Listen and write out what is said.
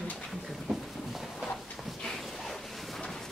Okay.